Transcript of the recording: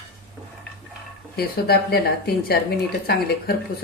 हे सुद्धा आपल्याला 3-4 मिनिटं चांगले खरपूस.